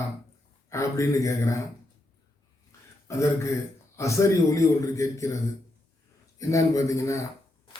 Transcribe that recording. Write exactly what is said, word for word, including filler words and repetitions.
அப்படின்னு கேட்குறான். அதற்கு அசரி ஒலி ஒன்று கேட்கிறது. என்னன்னு பார்த்தீங்கன்னா.